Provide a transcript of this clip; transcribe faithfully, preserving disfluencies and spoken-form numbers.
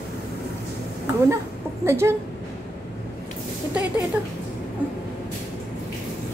Go na. Poop na dyan. Ito, ito, ito.